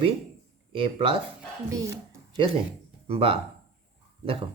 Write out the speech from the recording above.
B, A plus B. ঠিক আছে? বা দেখো।